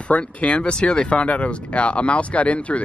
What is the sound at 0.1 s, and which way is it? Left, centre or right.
Speech, left.